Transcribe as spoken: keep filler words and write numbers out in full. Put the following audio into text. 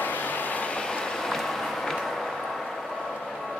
(no speech)